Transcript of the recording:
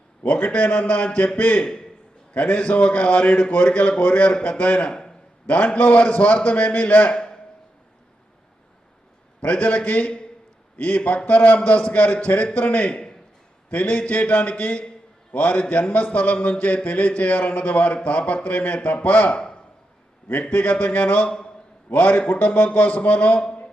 ఒకటేనన్నా అని చెప్పి కనీసం ఒక 6-7 కోరికలు కోరారు పెద్ద ఆయన. దాంట్లో వారి స్వార్థం ఏమీ లే. ప్రజలకి ఈ భక్త రామదాస్ గారి చరిత్రని తెలియచేయటానికి వారి జన్మస్థలం నుంచే తెలియచేయాలన్నది వారి తాపత్రయమే తప్ప వ్యక్తిగతంగానో వారి కుటుంబం కోసమోనో.